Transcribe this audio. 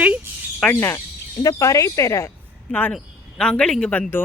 பண்ண இந்த பறை பெற நாங்கள் இங்கு வந்தோம்.